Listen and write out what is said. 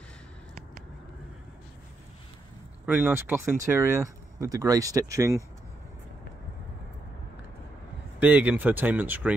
Really nice cloth interior with the grey stitching. Big infotainment screen.